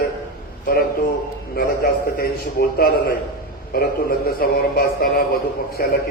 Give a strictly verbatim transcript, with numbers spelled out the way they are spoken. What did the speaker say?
परंतु मला जास्त त्यांच्याशी बोलता आलं नाही. परंतु लग्न समारंभ असताना वधू पक्षाला की.